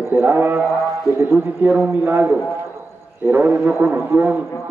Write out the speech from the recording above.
Esperaba que Jesús hiciera un milagro. Herodes no conoció ni siquiera.